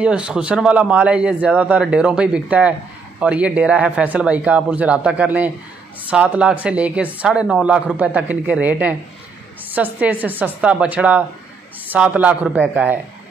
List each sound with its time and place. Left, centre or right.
0.0 s speech: centre